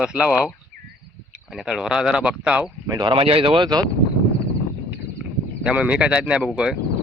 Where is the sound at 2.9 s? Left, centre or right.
Right.